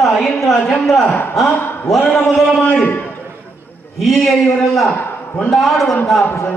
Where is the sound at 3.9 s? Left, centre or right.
Centre.